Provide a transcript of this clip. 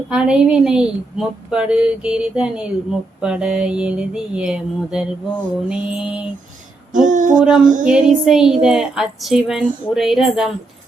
அடைவினை முற்படு கிரிதனில் முற்பட எழுதிய முதல்வோனே. முப்புரம் எரிசெய்த அச்சிவன் உரைரதம்.